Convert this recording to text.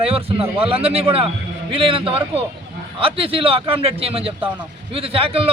Drivers ఉన్నారు. వాళ్ళందరినీ కూడా వీలైనంత వరకు ఆర్టీసీలో అకామిడేట్ చేయమని చెప్తా ఉన్నాం. వివిధ శాఖల్లో.